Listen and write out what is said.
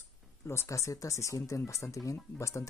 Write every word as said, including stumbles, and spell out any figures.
Los casetas se sienten bastante bien, bastante.